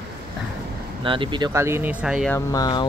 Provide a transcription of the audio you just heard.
Nah, di video kali ini saya mau